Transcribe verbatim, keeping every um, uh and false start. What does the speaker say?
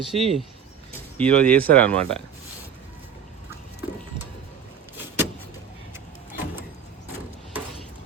ఈరోజు చేస్తారు అనమాట.